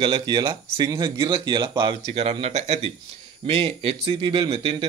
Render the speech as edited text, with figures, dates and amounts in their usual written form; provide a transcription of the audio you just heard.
කියලා, සිංහගිර කියලා පාවිච්චි කරන්නට ඇති. මේ HCP bell මෙතෙන්ට.